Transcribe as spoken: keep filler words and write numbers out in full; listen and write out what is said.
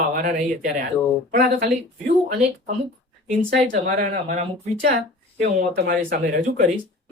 આવવાના નહીં અત્યારે હાલ. તો પણ આ તો ખાલી વ્યૂ અને એક અમુક ઇન્સાઇટ્સ અમારા અને અમારા અમુક વિચાર એ હું તમારી સામે રજૂ કરીશ.